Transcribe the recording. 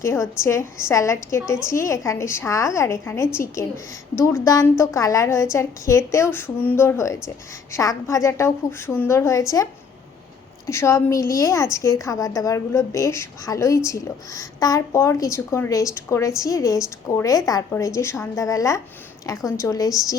হচ্ছে স্যালাড কেটেছি, এখানে শাক আর এখানে চিকেন। দুর্দান্ত কালার হয়েছে আর খেতেও সুন্দর হয়েছে। শাক ভাজাটাও খুব সুন্দর হয়েছে। সব মিলিয়ে আজকের খাবার দাবারগুলো বেশ ভালোই ছিল। তারপর কিছুক্ষণ রেস্ট করেছি, রেস্ট করে তারপরে যে সন্ধ্যাবেলা এখন চলে এসেছি।